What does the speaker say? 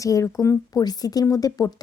এরকম পরিস্থিতির মধ্যে পড়তে।